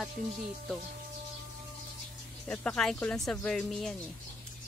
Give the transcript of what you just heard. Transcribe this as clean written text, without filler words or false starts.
Natin dito. Pakain ko lang sa vermi yan eh.